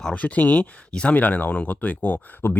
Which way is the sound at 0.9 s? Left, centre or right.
Left.